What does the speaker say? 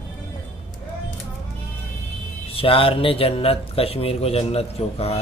शायर ने जन्नत कश्मीर को जन्नत क्यों कहा?